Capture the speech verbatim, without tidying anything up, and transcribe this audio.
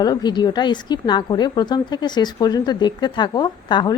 ভিডিওটা স্কিপ না করে প্রথম থেকে শেষ পর্যন্ত দেখতে থাকো, তাহলে।